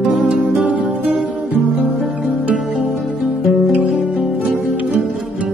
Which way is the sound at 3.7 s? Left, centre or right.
Right.